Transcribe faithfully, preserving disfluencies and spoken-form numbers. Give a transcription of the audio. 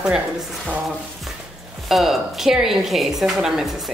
I forgot what this is called. Uh, carrying case, that's what I meant to say.